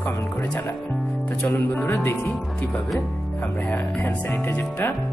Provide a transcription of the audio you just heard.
Comment করে জানাবেন। তো চলুন বন্ধুরা, দেখি কিভাবে আমরা হ্যান্ড স্যানিটাইজারটা।